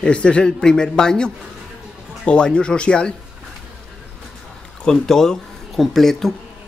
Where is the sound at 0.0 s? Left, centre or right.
Centre.